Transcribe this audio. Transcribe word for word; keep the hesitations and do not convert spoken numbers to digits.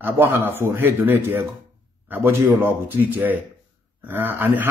Akpọ ha na phone, ha donate ego, akpọji ya ụlọ ọgwụ, treat ya. Ha.